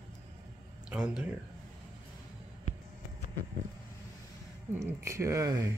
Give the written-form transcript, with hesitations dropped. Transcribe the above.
On there. Okay.